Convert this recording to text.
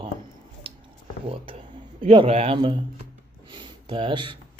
От. Яреми теж.